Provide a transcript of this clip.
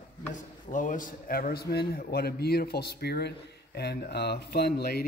Miss Lois Eversman, what a beautiful spirit and fun lady.